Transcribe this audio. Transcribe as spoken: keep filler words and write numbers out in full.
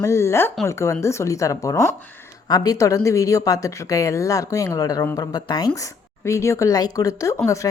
தமிழில் உங்களுக்கு வந்து சொல்லித்தர போகிறோம். அப்படியே தொடர்ந்து வீடியோ பார்த்துட்ருக்க எல்லாருக்கும் எங்களோட ரொம்ப ரொம்ப thanks. வீடியோக்கு லைக் கொடுத்து உங்கள்.